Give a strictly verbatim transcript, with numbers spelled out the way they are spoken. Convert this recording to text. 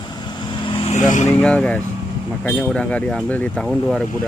Udah meninggal guys, makanya udah nggak diambil di tahun dua ribu.